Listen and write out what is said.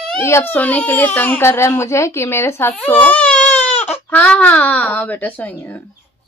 ये अब सोने के लिए तंग कर रहा है मुझे कि मेरे साथ सो। हाँ हाँ हाँ बेटा सोएंगे।